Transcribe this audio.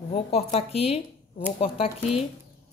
Vou cortar aqui, vou cortar aqui.